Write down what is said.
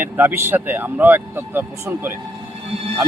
দাবির সাথে আমরাও একমত পোষণ করে।